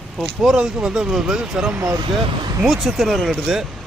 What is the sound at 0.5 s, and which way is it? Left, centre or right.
Speech, centre.